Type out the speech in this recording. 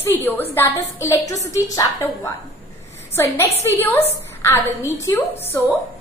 Videos, that is electricity chapter 1. So in next videos, I will meet you. So